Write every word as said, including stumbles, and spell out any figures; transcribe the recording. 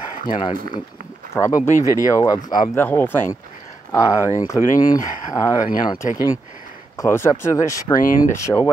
You know, probably video of, of the whole thing, uh, including, uh, you know, taking close-ups of the screen to show what.